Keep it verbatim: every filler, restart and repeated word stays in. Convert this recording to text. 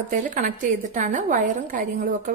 Connect ചെയ്തിട്ടാണ് വയറും കാര്യങ്ങളും ഒക്കെ.